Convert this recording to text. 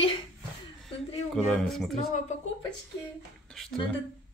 Смотри, у меня Куда мне смотреть? Снова покупочки. Что? Надо.